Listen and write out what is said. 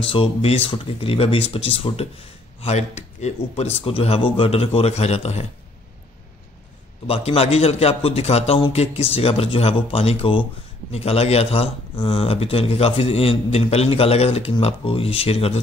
120 foot के करीब है, 20-25 फुट हाइट के ऊपर इसको जो है वो गर्डर को रखा जाता है। तो बाकी मैं आगे चल के आपको दिखाता हूँ कि किस जगह पर जो है वो पानी को निकाला गया था। अभी तो इनके काफ़ी दिन पहले निकाला गया था, लेकिन मैं आपको ये शेयर कर दूँ।